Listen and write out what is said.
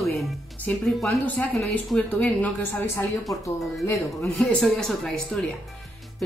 Bien, siempre y cuando sea que no hayáis cubierto bien, no que os habéis salido por todo el dedo, porque eso ya es otra historia.